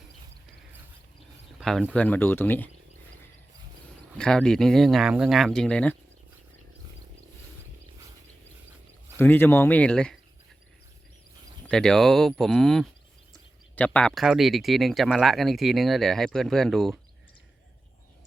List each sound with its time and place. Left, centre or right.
1.5 s speech: centre
4.2 s speech: centre
9.1 s speech: centre
11.7 s speech: centre